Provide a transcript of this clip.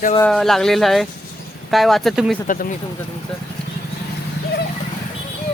लागलेलं आहे. काय वाचत तुम्ही स्वतः, तुम्ही तुमचं तुमचं.